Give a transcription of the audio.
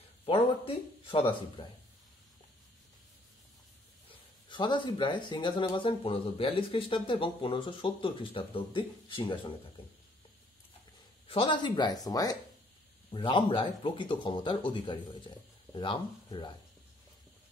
পরবর্তী সদাশিব রায়। সদাশিব রায় সিংহাসনে বসেন 1542 খ্রিস্টাব্দে এবং 1570 খ্রিস্টাব্দ অবধি সিংহাসনে থাকেন। সদাশিব রায়ের সময় রাম রায় প্রকৃত ক্ষমতার অধিকারী হয়ে যায়। রাম রায়।